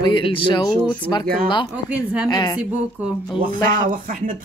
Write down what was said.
الجو تبارك الله. وكاين زها، merci beaucoup. واخا حنا.